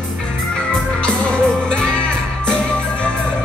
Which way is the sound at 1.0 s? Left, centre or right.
Centre.